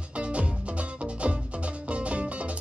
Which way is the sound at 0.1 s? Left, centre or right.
Right.